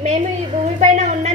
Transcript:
మేము ఈ భూమిపైన ఉన్న.